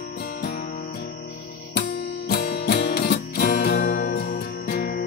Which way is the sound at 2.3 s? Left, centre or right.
Left.